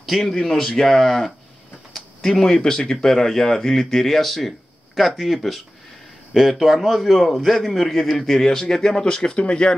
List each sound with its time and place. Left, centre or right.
0.0 s a man's voice: centre
2.0 s a sound: centre
2.4 s a man's voice: centre